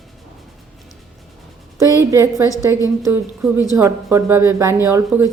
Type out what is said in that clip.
তো এই ব্রেকফাস্টটা কিন্তু খুবই ঝটপটভাবে বানিয়ে অল্প।